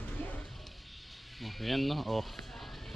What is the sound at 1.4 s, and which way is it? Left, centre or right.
Speech, centre.